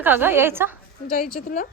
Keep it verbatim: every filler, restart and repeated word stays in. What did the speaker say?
का ग यायचं? जायचं तुला.